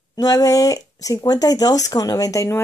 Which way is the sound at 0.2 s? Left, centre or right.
Left.